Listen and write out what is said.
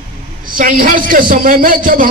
संघर्ष के समय में जब।